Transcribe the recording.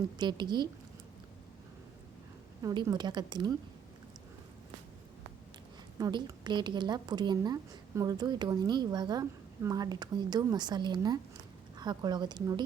ಪ್ಲೇಟಿಗೆ ನೋಡಿ ಮುರಿಯಾಕತ್ತೀನಿ. ನೋಡಿ, ಪ್ಲೇಟ್ಗೆಲ್ಲ ಪುರಿಯನ್ನು ಮುರಿದು ಇಟ್ಕೊಂಡಿನಿ. ಇವಾಗ ಮಾಡಿಟ್ಕೊಂಡಿದ್ದು ಮಸಾಲೆಯನ್ನು ಹಾಕೊಳ್ಳೋಕತ್ತೀನಿ ನೋಡಿ.